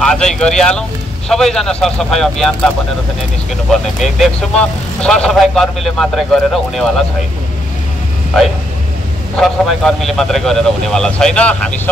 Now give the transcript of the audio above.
आजै गरिहालौँ। सबैजना सरसफाइ अभियन्ता बनेर चाहिँ निस्किनु पर्ने देख्छु म। सरसफाइ कर्मीले मात्रै गरेर हुनेवाला छैन है, सरसफाइ कर्मीले मात्रै गरेर हुनेवाला छैन। हामी।